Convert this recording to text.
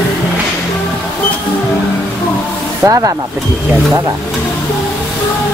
Ça va, ma petite chienne, ça va.